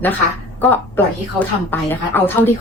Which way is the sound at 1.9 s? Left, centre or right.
Centre.